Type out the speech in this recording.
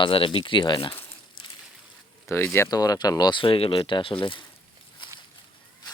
বাজারে বিক্রি হয় না। তো এই যে এত বড় একটা লস হয়ে গেল, এটা আসলে।